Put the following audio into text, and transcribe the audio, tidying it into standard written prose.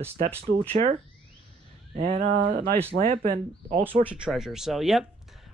The step stool chair and a nice lamp and all sorts of treasures. So, yep.